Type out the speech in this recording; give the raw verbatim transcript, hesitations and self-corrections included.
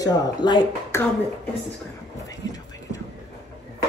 Y'all like, comment, and subscribe. Fake intro, fake intro.